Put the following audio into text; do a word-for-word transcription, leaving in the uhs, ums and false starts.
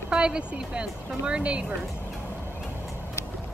Privacy fence from our neighbors.